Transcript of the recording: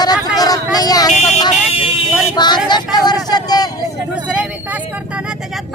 करत नाही आहे. 65 वर्ष ते दुसरे विकास करताना त्याच्यात.